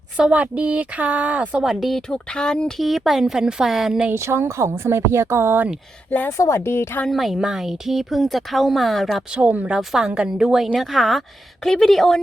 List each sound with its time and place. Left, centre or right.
0.2 s a woman's voice: right
2.1 s speech: centre
2.7 s speech: centre
4.1 s speech: right
6.1 s a woman's voice: left
6.3 s a woman's voice: left
7.1 s speech: centre
9.3 s a woman's voice: right
9.7 s speech: centre
10.8 s speech: centre